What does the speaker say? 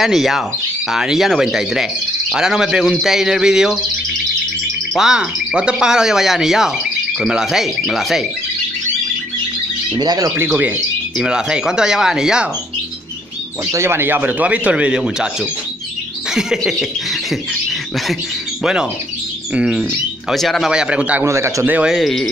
Anillado, anilla 93. Ahora no me preguntéis en el vídeo, Juan, ¿cuántos pájaros lleva ya anillados? Pues me lo hacéis, me lo hacéis. Y mira que lo explico bien. Y me lo hacéis. ¿Cuánto lleva anillado? ¿Cuánto lleva anillado? Pero tú has visto el vídeo, muchacho. Bueno, a ver si ahora me vaya a preguntar alguno de cachondeo, ¿eh?